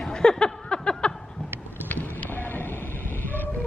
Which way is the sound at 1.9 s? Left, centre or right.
Left.